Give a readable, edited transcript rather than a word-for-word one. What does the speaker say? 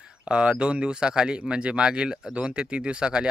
2 दिवसाखाली, म्हणजे मागील 2 ते 3 दिवसाखाली.